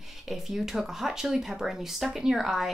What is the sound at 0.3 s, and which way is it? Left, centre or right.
A woman's voice, centre.